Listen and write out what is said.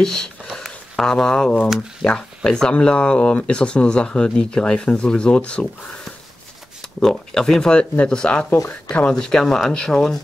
Aber ja, bei Sammler ist das so eine Sache, die greifen sowieso zu. So, auf jeden Fall nettes Artbook, kann man sich gerne mal anschauen.